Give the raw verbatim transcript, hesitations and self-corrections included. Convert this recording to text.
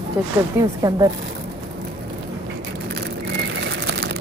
Check करती हूँ इसके अंदर।